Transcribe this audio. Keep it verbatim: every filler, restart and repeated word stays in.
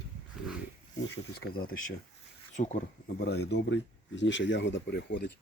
Е, Ну, що тут сказати ще? Цукор набирає добрий, пізніше ягода переходить.